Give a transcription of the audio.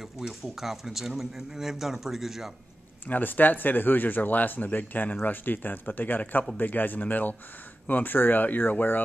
We have full confidence in them, and they've done a pretty good job. Now, the stats say the Hoosiers are last in the Big Ten in rush defense, but they got a couple big guys in the middle who I'm sure you're aware of.